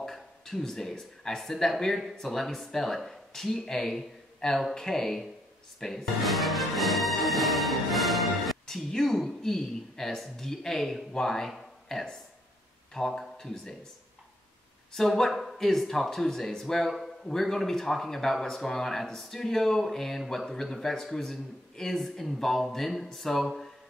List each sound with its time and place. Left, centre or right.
0.0 s speech: centre
15.0 s speech: centre